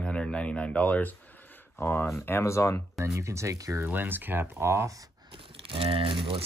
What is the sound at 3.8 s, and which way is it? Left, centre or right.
Speech, right.